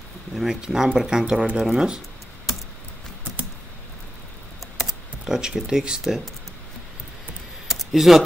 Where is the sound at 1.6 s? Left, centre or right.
Centre.